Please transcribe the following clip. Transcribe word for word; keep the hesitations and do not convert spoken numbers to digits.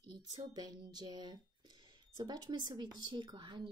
i co będzie. Zobaczmy sobie dzisiaj, kochani,